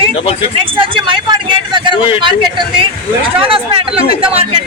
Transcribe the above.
Next వచ్చి Mypadu gate దగ్గర ఒక మార్కెట్ ఉంది. స్టోన్హౌస్పేటలో పెద్ద మార్కెట్.